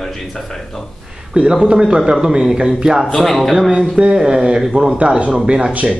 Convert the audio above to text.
Emergenza freddo. Quindi l'appuntamento è per domenica in piazza, domenica, ovviamente, i volontari sono ben accetti.